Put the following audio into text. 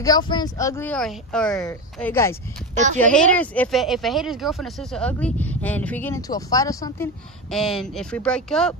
Girlfriend's ugly or guys, if your haters, if a hater's girlfriend or sister ugly, and if you get into a fight or something, and if we break up.